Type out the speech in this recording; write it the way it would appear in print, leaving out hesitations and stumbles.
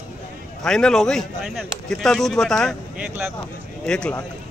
Final हो गई? Final. कितना दूध बताया? 1 लाख। 1 लाख।